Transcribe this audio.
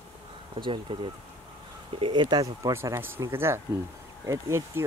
अझै अलिकति यता यता छ पर्सा रासिनीको छ। यति।